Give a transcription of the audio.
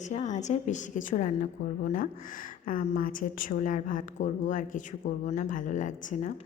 আজ আর বেশি কিছু রান্না করব না, মাছের ঝোল আর ভাত করব, আর কিছু করব না, ভালো লাগছে না।